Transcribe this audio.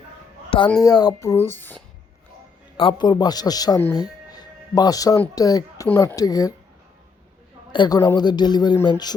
তানিয়া আফরোজ আপুর বাসার সামনে বাসান টেক টুনার টেকের এখন আমাদের ডেলিভারি ম্যান।